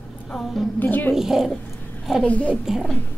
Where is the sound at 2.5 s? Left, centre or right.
Centre.